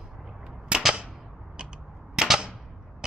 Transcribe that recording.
(no speech)